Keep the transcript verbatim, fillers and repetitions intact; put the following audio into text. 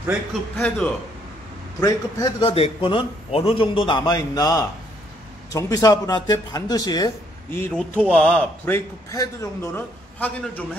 브레이크 패드, 브레이크 패드가 내 거는 어느 정도 남아있나, 정비사분한테 반드시 이 로터와 브레이크 패드 정도는 확인을 좀.